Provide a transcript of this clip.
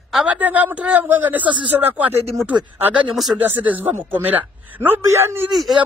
Abadde nga amutereyo muganga nesasi lisobola kukwata Eddie Mutwe, aganye omusondera sente eziva mu kkomera. Nubian Li.